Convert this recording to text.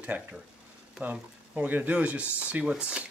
Detector. What we're going to do is just see what's